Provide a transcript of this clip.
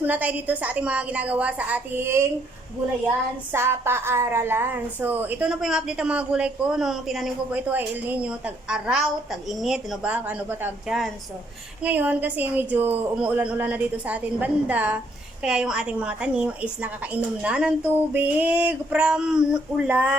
Muna tayo dito sa ating mga ginagawa sa ating gulayan sa paaralan. So, ito na po yung update ng mga gulay ko. Nung tinanim ko po ito ay El Nino, tag-araw, tag-init, ano ba tawag dyan. So, ngayon kasi medyo umuulan-ulan na dito sa ating banda. Kaya yung ating mga tanim is nakakainom na ng tubig from ulan.